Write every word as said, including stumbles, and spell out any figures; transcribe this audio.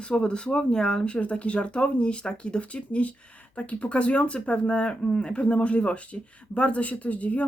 Słowo dosłownie, ale myślę, że taki żartowniś, taki dowcipniś, taki pokazujący pewne, mm, pewne możliwości. Bardzo się to zdziwiłam.